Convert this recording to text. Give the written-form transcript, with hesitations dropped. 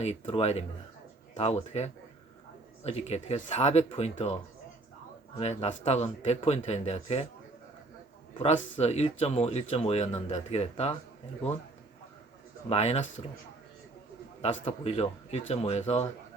들어와야 됩니다. 다우 어떻게? 어저께 어떻게 400포인트, 그다음에 나스닥은 100포인트였는데 어떻게? 플러스 1.5, 1.5였는데 어떻게 됐다? 여러분, 마이너스로. 나스닥 보이죠? 1.5에서.